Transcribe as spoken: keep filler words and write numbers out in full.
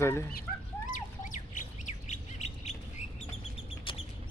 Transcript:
Allez.